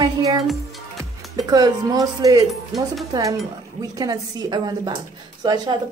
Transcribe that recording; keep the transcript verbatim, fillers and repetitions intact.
My hair, because mostly most of the time we cannot see around the back, so I try to.